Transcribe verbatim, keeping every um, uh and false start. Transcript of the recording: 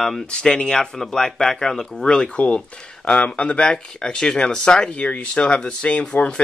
Um, standing out from the black background, look really cool. Um, on the back, excuse me, on the side here, you still have the same form fit.